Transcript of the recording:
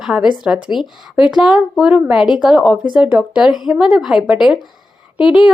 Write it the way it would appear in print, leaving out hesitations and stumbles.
Bhavesh Rathvi, Vithalpur medical officer doctor Hemantbhai Patel, TD.